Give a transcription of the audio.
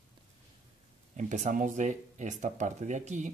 Empezamos de esta parte de aquí.